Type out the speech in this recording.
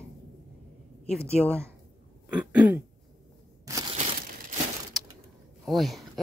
И в дело. Ой.